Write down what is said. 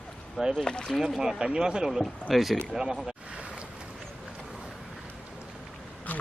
അതായത് ചിങ്ങം കന്നിമാസമല്ലേ ഉള്ളൂ. അത് ശരി. മലയാള മാസം.